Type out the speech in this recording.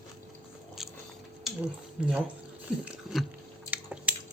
เหนียว